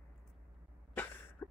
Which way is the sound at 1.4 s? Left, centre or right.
Left.